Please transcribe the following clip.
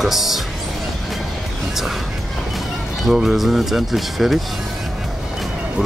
So, wir sind jetzt endlich fertig.